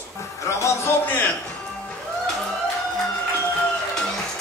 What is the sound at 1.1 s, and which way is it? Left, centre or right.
Music, left.